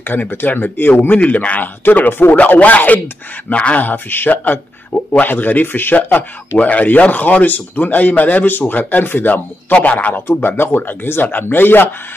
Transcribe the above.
كانت بتعمل إيه ومين اللي معاها. طلعوا فوق لقوا واحد معاها في الشقة، واحد غريب في الشقة وعريان خالص وبدون اي ملابس وغرقان في دمه. طبعا على طول بلغوا الأجهزة الأمنية.